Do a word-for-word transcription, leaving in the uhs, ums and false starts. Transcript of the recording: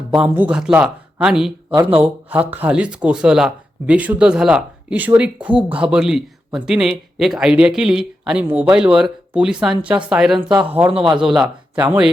बांबू घातला आणि अर्णव हा खालीच कोसळला, बेशुद्ध झाला. ईश्वरी खूप घाबरली, पण तिने एक आयडिया केली आणि मोबाईलवर पोलिसांच्या सायरनचा हॉर्न वाजवला. त्यामुळे.